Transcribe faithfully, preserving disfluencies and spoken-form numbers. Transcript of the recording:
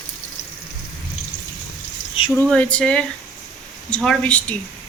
শুরু হয়েছে ঝড় বৃষ্টি।